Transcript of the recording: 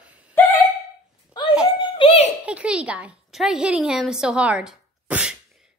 Hey, crazy guy. Try hitting him so hard.